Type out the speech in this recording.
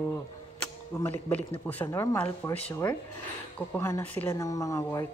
Bumalik-balik na po sa normal for sure. Kukuha na sila ng mga work.